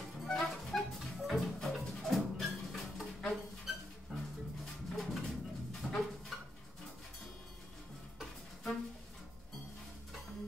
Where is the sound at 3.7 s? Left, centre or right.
Centre.